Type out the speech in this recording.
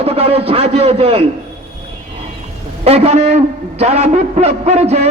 করে সাজিয়েছেন। এখানে যারা বিপ্লব করেছে।